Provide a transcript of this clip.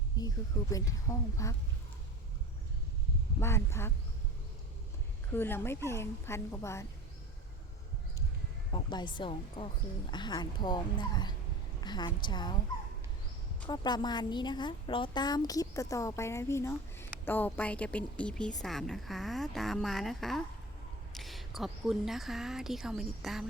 นี่ก็คือเป็นห้องพัก บ้านพัก คืนละไม่แพง1,000 กว่าบาท ออกบ่าย 2ก็คืออาหารพร้อมนะคะ อาหารเช้า ก็ประมาณนี้นะคะ รอตามคลิปต่อๆไปนะพี่เนาะ ต่อไปจะเป็น EP 3นะคะ ตามมานะคะ ขอบคุณนะคะที่เข้ามาติดตาม